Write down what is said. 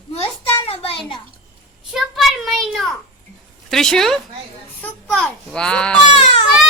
મસ્તાનો બન્યો. સુપર મહિનો. ત્રિશુ? સુપર. વાહ.